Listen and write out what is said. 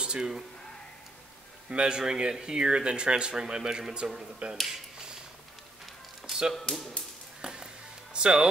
To measuring it here, then transferring my measurements over to the bench. So